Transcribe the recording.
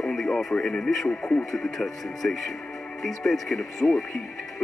Only offer an initial cool-to-the-touch sensation. These beds can absorb heat, but